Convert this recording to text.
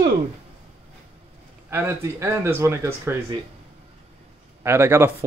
And at the end is when it gets crazy. And I got a